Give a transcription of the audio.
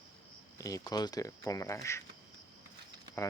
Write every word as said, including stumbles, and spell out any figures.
І коли ти помреш,